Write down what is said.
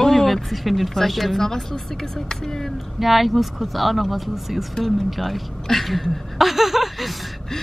Ohne Witz, ich finde den voll schön. Soll ich dir jetzt noch was Lustiges erzählen? Ja, ich muss kurz auch noch was Lustiges filmen gleich.